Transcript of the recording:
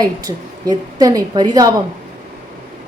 எத்தனை பரிதாபம்!